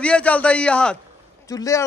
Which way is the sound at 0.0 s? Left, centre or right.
Centre.